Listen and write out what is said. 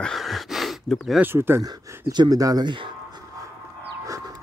Do Pojezierzu ten. Idziemy dalej.